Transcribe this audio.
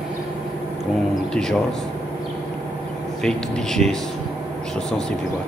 Com tijolos feitos de gesso, construção civil.